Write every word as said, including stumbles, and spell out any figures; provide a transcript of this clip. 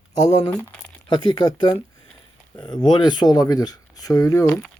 Alanın hakikaten e, volesi olabilir. Söylüyorum.